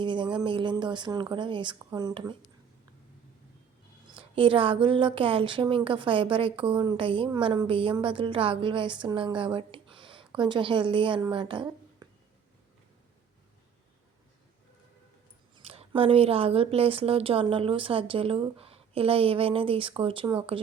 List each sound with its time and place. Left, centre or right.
0.0 s a woman's voice: centre
4.2 s a woman's voice: right
15.5 s a woman's voice: right